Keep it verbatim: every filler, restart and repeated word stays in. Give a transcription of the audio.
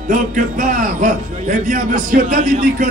Donc par, eh bien, monsieur David Nicolas.